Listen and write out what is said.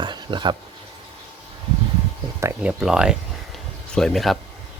นะครับ แต่งเรียบร้อย สวยไหมครับ